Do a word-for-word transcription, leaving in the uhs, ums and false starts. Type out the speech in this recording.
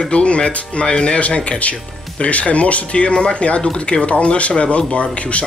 Doen met mayonaise en ketchup. Er is geen mosterd hier, maar maakt niet uit, doe ik het een keer wat anders. En we hebben ook barbecue saus.